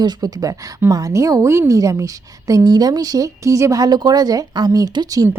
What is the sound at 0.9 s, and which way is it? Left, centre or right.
A woman's voice, right.